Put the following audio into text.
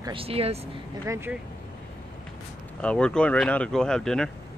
Garcia's adventure. We're going right now to go have dinner.